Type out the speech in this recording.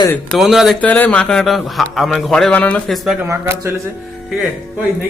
তো বন্ধুরা দেখতে পেলে মাখা একটা আমার ঘরে বানানো ফেস প্যাক মাখা চলেছে, ঠিক আছে? কই?